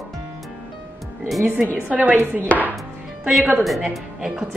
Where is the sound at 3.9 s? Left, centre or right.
Centre.